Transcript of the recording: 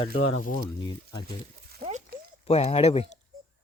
2 ವಾರ ಪೋಡು ನೀರು ಆಚೆ. ಪೋಯ್, ಅಡೆ ಪೋಯ್.